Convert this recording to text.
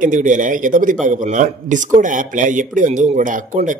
இந்த வீடியோவில் எதை பற்றி பார்க்க போறோம்னா, டிஸ்கார்ட் ஆப்பில் எப்படி வந்து உங்களோட அக்கௌண்ட்டை